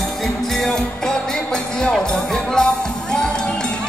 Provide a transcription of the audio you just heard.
จริงเชียวเธอนี้ไปเที่ยวแต่เพียงลำพัง